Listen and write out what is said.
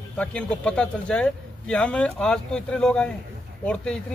ताकि इनको पता चल जाए कि हम आज तो इतने लोग आए हैं, औरतें इतनी।